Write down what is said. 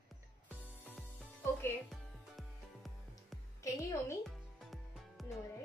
Okay. Can you hear me? No, right?